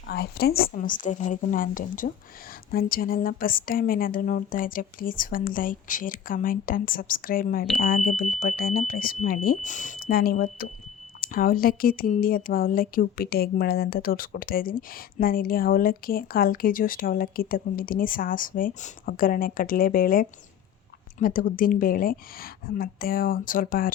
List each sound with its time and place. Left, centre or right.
0.1 s speech: left